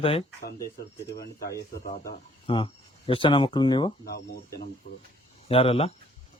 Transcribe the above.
ತಾಯಿ? ತಂದೆ ಹೆಸರು ತಿರುವಣಿ, ತಾಯಿ ಹೆಸರು ರಾಧಾ. ಹಾಂ, ಎಷ್ಟು ಜನ ಮಕ್ಕಳು ನೀವು? ನಾವು ಮೂರು ಜನ ಮಕ್ಕಳು. ಯಾರೆಲ್ಲ?